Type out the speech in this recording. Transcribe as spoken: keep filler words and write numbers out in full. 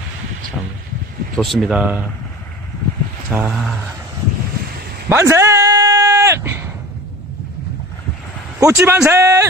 참 좋습니다. 자, 만세! 꽃지 만세!